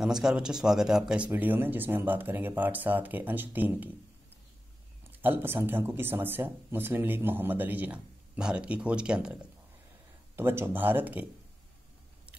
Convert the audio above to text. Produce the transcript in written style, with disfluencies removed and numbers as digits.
नमस्कार बच्चों, स्वागत है आपका इस वीडियो में जिसमें हम बात करेंगे पार्ट 7 के अंश 3 की। अल्पसंख्यकों की समस्या, मुस्लिम लीग मोहम्मद अली जिन्ना, भारत की खोज के अंतर्गत। तो बच्चों, भारत के